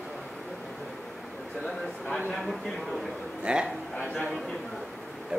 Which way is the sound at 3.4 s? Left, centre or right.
Centre.